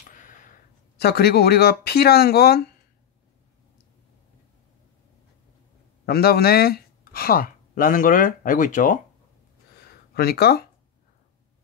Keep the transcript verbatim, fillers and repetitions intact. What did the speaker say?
자, 그리고 우리가 P라는 건 람다분의 하라는 거를 알고 있죠. 그러니까.